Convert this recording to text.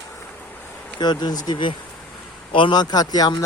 Gördüğünüz gibi orman katliamına.